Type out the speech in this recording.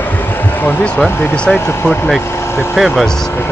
On this one, they decide to put like the pavers.